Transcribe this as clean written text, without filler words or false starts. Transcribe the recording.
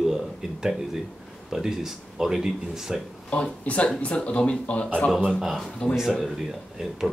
Intact, you see, but this is already inside. Oh, inside abdomen. Abdomen, inside already. And